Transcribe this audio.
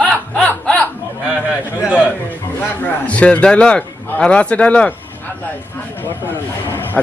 হ্যাঁ হ্যাঁ, সুন্দর। শেষ ডায়লগ। আর আছে ডায়লগ?